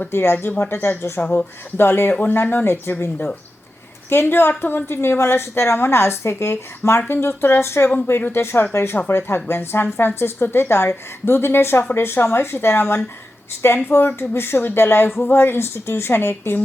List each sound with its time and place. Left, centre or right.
0.0 s a woman's voice: left